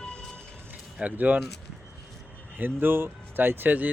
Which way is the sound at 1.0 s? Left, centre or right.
Right.